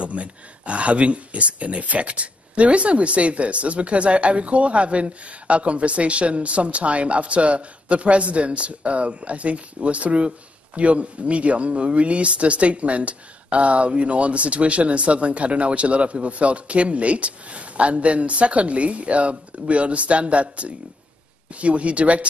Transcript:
Government are having is an effect. The reason we say this is because I recall having a conversation sometime after the president, I think it was through your medium, released a statement, on the situation in southern Kaduna, which a lot of people felt came late. And then secondly, we understand that he directed